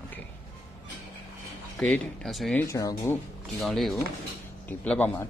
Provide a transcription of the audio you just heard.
Okay ဒါဆိုရင်ကျွန်တော်အခုဒီကောင်လေးကိုဒီ plug box မှာ